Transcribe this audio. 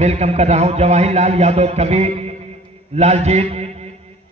Welcome कर रहा हूं। जवाहर लाल यादव कवि लालजीत।